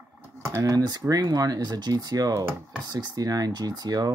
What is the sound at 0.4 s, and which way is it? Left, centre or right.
Speech, right.